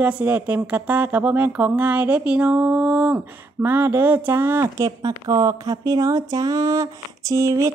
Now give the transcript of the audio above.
อสิได้เต็มกะต่าก็บ่แม่นของง่ายเด้พี่น้อง มาเด้อจ้า เก็บมะกอกค่ะพี่น้องจ้า ชีวิต